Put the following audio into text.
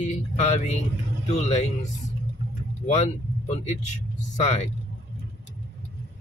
Having two lanes, one on each side.